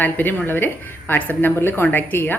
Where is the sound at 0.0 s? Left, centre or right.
Left.